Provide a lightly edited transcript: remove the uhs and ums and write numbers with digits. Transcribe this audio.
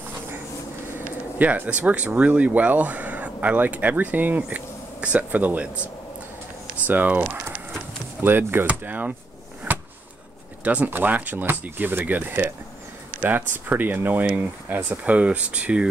Yeah, this works really well. I like everything except for the lids. So, lid goes down. It doesn't latch unless you give it a good hit. That's pretty annoying as opposed to